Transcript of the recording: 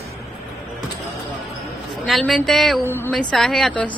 Finalmente, un mensaje a todos.